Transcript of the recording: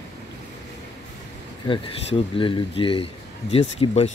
Как все для людей. Детский бассейн.